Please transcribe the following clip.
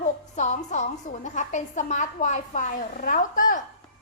6220 นะคะ เป็น Smart Wi-Fi Router.